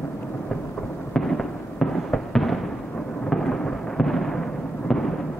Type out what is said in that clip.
(no speech)